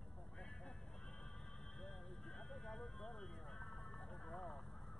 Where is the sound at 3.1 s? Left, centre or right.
Centre.